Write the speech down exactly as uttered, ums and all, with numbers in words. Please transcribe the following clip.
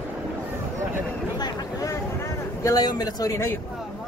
يلا يا أمي لا تصورين، هيا.